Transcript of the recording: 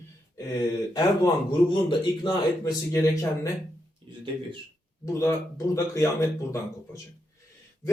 Erdoğan grubunun da ikna etmesi gereken ne? %1. Burada kıyamet buradan kopacak.